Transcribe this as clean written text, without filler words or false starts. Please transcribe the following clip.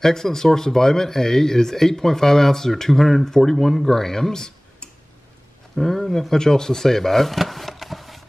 Excellent source of vitamin A. It is 8.5 ounces or 241 grams. Not much else to say about it.